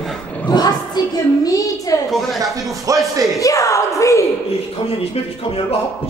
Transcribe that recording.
Du hast sie gemietet. Corinna, ich dachte, du freust dich. Ja, und wie? Ich komme hier nicht mit, ich komme hier überhaupt nicht.